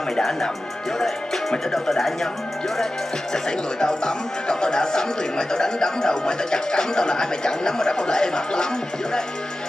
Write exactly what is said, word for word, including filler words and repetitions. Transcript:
Mày đã nằm vô đây, mày tới đâu tao đã nhắm vô đây, sẽ xảy người tao tắm, cọc tao đã sắm, thuyền mày tao đánh đắm, đầu mày tao chặt cắm, tao là ai mày chẳng nắm mà đã không lại ê mặt lắm vô đây.